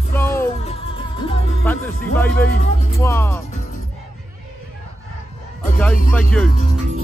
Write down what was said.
Soul. Fantasy, baby. Mwah. Okay, thank you.